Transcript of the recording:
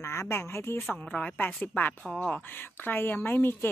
นะแบ่งให้ที่ 280 บาทพอ ใครยังไม่มีเก